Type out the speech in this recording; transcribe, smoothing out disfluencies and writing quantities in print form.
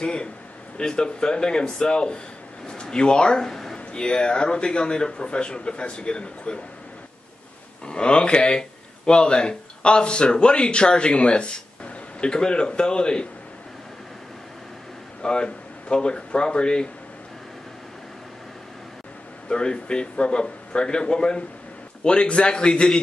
He's defending himself. You are? Yeah, I don't think I'll need a professional defense to get an acquittal. Okay. Well then, officer, what are you charging him with? He committed a felony. On public property. 30 feet from a pregnant woman. What exactly did he